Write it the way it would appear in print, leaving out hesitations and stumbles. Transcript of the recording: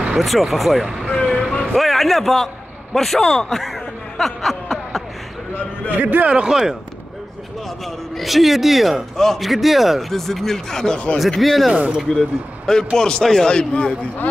وتشوف أخويا، وي عنابه marchand. اش قد داير أخويا؟ شي ديا اش قد داير؟ زاد ميل تاعنا أخويا. زاد ميل. الطوموبيل هذه هي البورش تاع صاحبي هذه.